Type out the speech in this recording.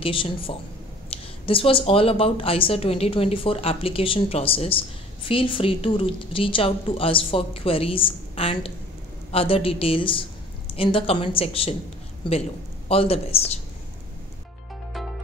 Form. This was all about IISER 2024 application process. Feel free to reach out to us for queries and other details in the comment section below. All the best.